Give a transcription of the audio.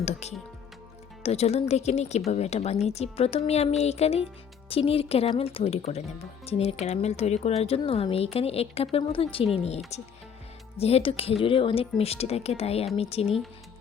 খেয়ে। তো চলুন দেখে নিই কীভাবে এটা বানিয়েছি। প্রথমে আমি এইখানে চিনির ক্যারামেল তৈরি করে নেব। চিনির ক্যারামেল তৈরি করার জন্য আমি এইখানে 1 কাপের মতন চিনি নিয়েছি। যেহেতু খেজুরে অনেক মিষ্টি থাকে, তাই আমি চিনি